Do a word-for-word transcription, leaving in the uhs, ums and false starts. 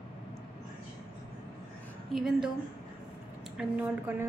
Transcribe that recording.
Even though I'm not gonna.